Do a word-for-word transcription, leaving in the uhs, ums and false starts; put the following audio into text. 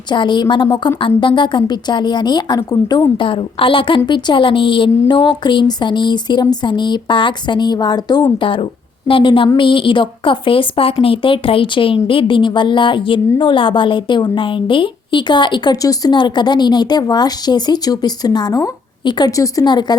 మన ముఖం అందంగా కనిపించాలి అని అనుకుంటూ ఉంటారు. అలా కనిపించాలని ఎన్నో క్రీమ్స్ అని, సిరమ్స్ అని, ప్యాక్స్ అని వాడుతూ ఉంటారు. నన్ను నమ్మి ఇదొక్క ఫేస్ ప్యాక్ని అయితే ట్రై చేయండి. దీనివల్ల ఎన్నో లాభాలైతే ఉన్నాయండి. ఇక ఇక్కడ చూస్తున్నారు కదా, నేనైతే వాష్ చేసి చూపిస్తున్నాను. ఇక్కడ చూస్తున్నారు కదా.